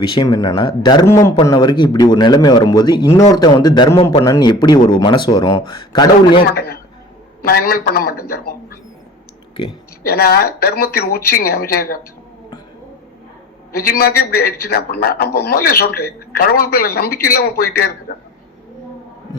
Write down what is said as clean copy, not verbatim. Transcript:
விஷயம் என்னன்னா, தர்மம் பண்ண வரைக்கும் இப்படி ஒரு நிலைமை வரும்போது இன்னொருத்தன் வந்து தர்மம் பண்ணன்னு எப்படி ஒரு மனசு வரும்? கடவுள் ஏன்? மாட்டேங்க, நான் இனிமேல் பண்ண மாட்டேன் தர்மம். ஓகே. ஏன்னா தர்மத்தின் உச்சிங்க விஜயகாந்த். விஜயமாக்கே இப்படி ஆயிடுச்சுன்னா அப்படின்னா, அப்ப முதல்ல சொல்றேன், கடவுள் மேல நம்பிக்கை இல்லாம போயிட்டே இருக்குது.